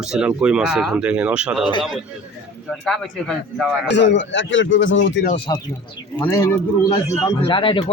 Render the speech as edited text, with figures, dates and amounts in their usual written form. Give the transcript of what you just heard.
Original কই মাছ এখন দেখেন, অসাধারণ। এক প্লেট কই বেচা 3000 7000, মানে এখানে দূর উনাইছে দাম।